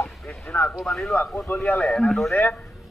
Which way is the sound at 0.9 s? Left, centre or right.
Centre.